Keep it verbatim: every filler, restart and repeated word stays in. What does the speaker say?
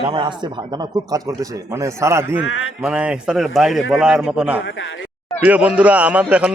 জামাই আসছে, ভা- জামাই খুব কাজ করতেছে, মানে সারা দিন, মানে হিসাবের বাইরে বলার মতো না। প্রিয় বন্ধুরা, আমাদের এখন।